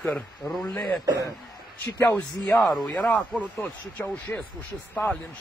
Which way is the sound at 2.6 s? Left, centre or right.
Centre.